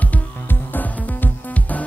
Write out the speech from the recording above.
(no speech)